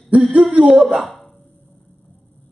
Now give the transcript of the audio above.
He give you order.